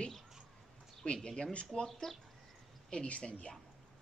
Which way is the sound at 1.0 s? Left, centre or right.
Left.